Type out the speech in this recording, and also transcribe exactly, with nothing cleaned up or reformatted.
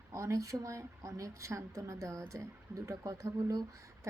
অনেক সময় অনেক সান্ত্বনা দেওয়া যায়, দুটো কথা বলেও।